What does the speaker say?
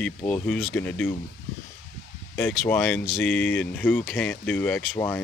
People, who's going to do X, Y, and Z, and who can't do X, Y,